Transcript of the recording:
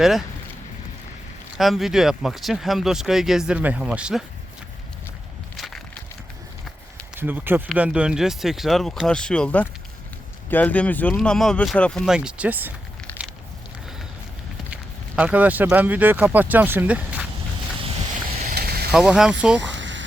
Hem video yapmak için hem Doçka'yı gezdirmek amaçlı. Şimdi bu köprüden döneceğiz. Tekrar bu karşı yoldan geldiğimiz yolun ama öbür tarafından gideceğiz. Arkadaşlar, ben videoyu kapatacağım şimdi. Hava hem soğuk.